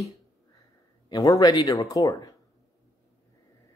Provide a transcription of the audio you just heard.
And we're ready to record.